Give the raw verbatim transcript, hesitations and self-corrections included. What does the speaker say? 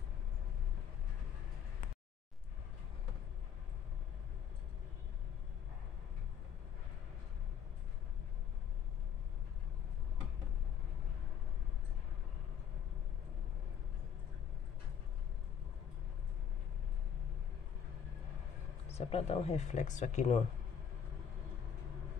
Só pra dar um reflexo aqui no,